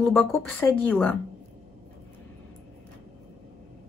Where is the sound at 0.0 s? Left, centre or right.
Centre.